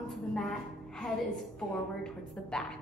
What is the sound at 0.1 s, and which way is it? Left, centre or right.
Music, centre.